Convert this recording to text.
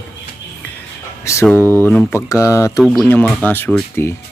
So, nung pagkatubo niya mga kaswerte,